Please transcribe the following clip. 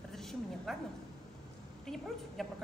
Разреши мне, ладно? Ты не против? Я.